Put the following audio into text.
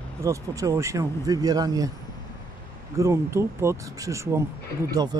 Rozpoczęło się wybieranie gruntu pod przyszłą budowę.